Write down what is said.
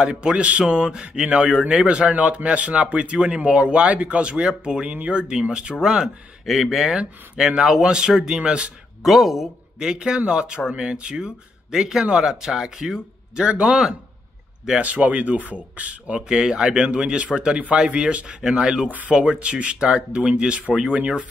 Pretty soon, you know, your neighbors are not messing up with you anymore. Why? Because we are putting your demons to run. Amen. And now once your demons go, they cannot torment you. They cannot attack you. They're gone. That's what we do, folks. Okay, I've been doing this for 35 years, and I look forward to start doing this for you and your